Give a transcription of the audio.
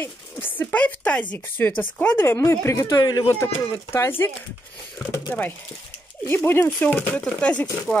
Всыпай в тазик все это, складывай. Мы приготовили вот такой вот тазик. Давай. И будем все вот в этот тазик складывать.